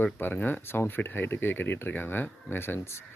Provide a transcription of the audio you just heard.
Work பாருங்கள், 7 feet ஹைட்டுக்கு கட்டிகிட்டு இருக்காங்க மேசன்ஸ்.